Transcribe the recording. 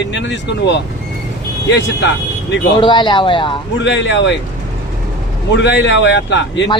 నిన్న తీసుకో నువ్వు. ఏ చిత్తా నీకు? 3 కాయలు 50. 3 కాయలు 50, 3 కాయలు 50 అట్లా.